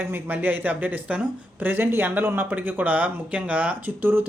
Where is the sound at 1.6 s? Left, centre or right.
Right.